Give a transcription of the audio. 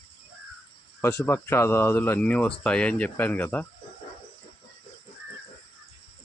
పశుపక్షాదులు అన్నీ వస్తాయి అని చెప్పాను కదా.